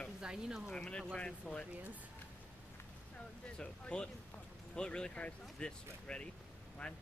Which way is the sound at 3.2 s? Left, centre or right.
Centre.